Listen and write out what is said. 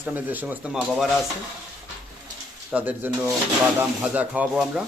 আশ্রমে যে সমস্ত মা বাবারা আছে তাদের জন্য বাদাম ভাজা খাওয়াবো আমরা।